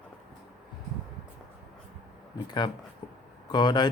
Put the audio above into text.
นะครับ ก็ได้